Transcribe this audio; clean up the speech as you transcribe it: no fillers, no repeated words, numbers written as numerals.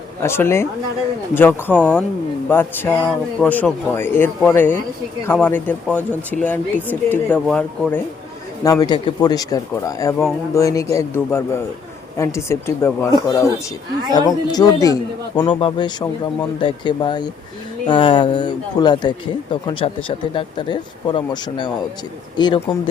আসলে যখন বাচ্চা প্রসব হয়, এরপরে খামারিদের প্রয়োজন ছিল অ্যান্টিসেপটিক ব্যবহার করে নাভিটাকে পরিষ্কার করা এবং দৈনিক 1-2 বার অ্যান্টিসেপটিক ব্যবহার করা উচিত। এবং যদি কোনোভাবে সংক্রমণ দেখে বা ফুলা দেখে, তখন সাথে সাথে ডাক্তারের পরামর্শ নেওয়া উচিত। এরকম।